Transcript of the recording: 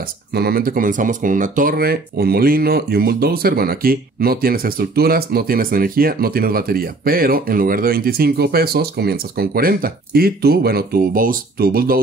Normalmente comenzamos con una torre, un molino y un bulldozer. Bueno, aquí no tienes estructuras, no tienes energía, no tienes batería. Pero en lugar de 25 pesos, comienzas con 40. Y tú, bueno, tu bulldozer.